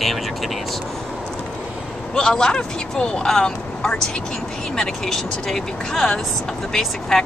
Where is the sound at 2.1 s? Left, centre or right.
Centre.